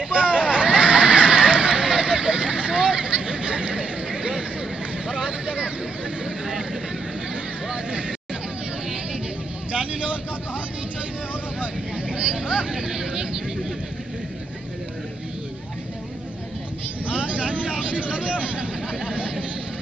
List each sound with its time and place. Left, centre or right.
0.1 s hubbub: right
4.1 s a sound: right
5.2 s vehicle: right
6.2 s vehicle: centre
9.7 s vehicle: right
12.1 s vehicle: right
12.7 s vehicle: centre
17.0 s vehicle: right